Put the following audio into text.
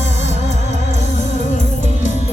(no speech)